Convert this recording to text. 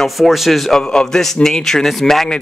Forces of this nature and this magnitude.